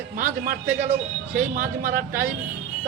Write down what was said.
মাছ মারতে গেল, সেই মাছ মারার টাইম।